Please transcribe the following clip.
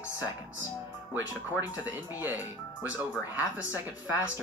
Seconds, which, according to the NBA, was over half a second faster.